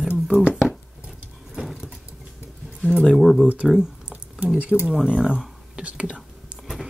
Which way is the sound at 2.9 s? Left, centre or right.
Centre.